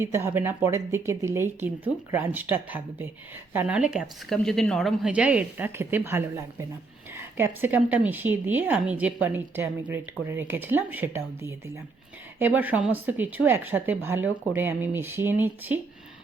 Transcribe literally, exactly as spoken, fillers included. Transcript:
দিতে হবে না, পরের দিকে দিলেই কিন্তু ক্রাঞ্চটা থাকবে। তা নাহলে ক্যাপসিকাম যদি নরম হয়ে যায়, এটা খেতে ভালো লাগবে না। ক্যাপসিকামটা মিশিয়ে দিয়ে আমি যে পনিরটা আমি গ্রেট করে রেখেছিলাম সেটাও দিয়ে দিলাম। এবার সমস্ত কিছু একসাথে ভালো করে আমি মিশিয়ে নিচ্ছি।